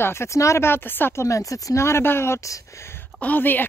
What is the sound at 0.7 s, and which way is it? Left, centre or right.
Speech, left.